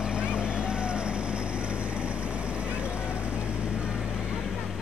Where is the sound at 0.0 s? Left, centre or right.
Right.